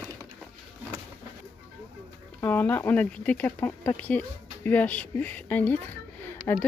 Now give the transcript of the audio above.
Alors là, on a du décapant papier UHU, 1 litre à